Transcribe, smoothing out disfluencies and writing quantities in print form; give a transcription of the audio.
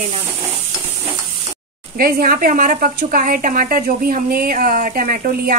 Guys यहाँ पे हमारा पक चुका है टमाटर, जो भी हमने टमाटो लिया।